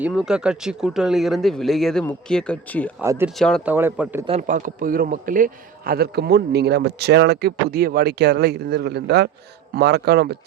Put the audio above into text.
திமுக கட்சி கூட்டணியில் இருந்து விலகியது முக்கிய கட்சி. அதிர்ச்சியான தகவலை பற்றி தான் பார்க்க போகிறோம் மக்களே. அதற்கு முன் நீங்கள் நம்ம சேனலுக்கு புதிய வாடிக்கையாளர்களாக இருந்தீர்கள் என்றால் மறக்காம நம்ம